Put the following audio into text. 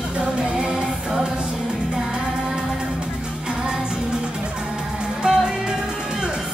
その瞬間。